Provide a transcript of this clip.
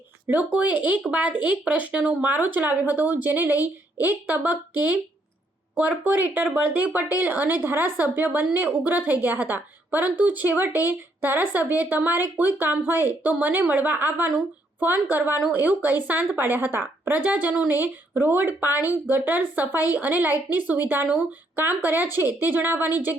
લોકોએ એક બાદ એક પ્રશ્નનો મારો ચલાવ્યો હતો, જેને લઈ એક તબક્કે કોર્પોરેટર બળદેવ પટેલ અને ધારાસભ્ય બંને ઉગ્ર થઈ ગયા હતા. પરંતુ છેવટે ધારાસભ્યએ તમારે કોઈ કામ હોય તો મને મળવા આવવાનું, ફોન કરવાનો એવું કહી શાંત પાડ્યા હતા. પ્રજાજનોને રોડ, પાણી, ગટર, સફાઈ અને લાઇટની સુવિધાનું કામ કર્યા છે તે જણાવવાની જગ્યાએ.